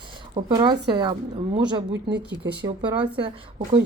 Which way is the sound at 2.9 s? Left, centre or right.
Centre.